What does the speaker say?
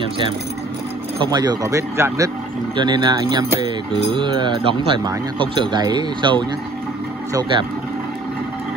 Em xem, không bao giờ có vết rạn nứt, cho nên là anh em về cứ đóng thoải mái nhá, không sợ gáy sâu nhá, sâu kẹp.